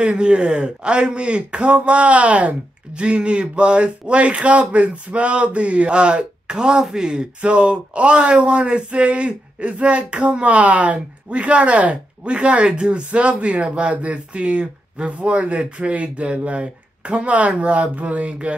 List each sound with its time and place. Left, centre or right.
0.0 s speech: right